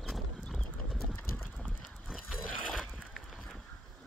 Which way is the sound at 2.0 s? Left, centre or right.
Centre.